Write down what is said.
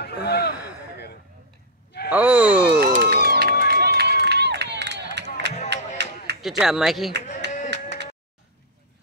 Oh. Good job, Mikey.